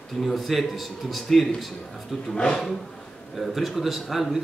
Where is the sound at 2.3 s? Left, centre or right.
Centre.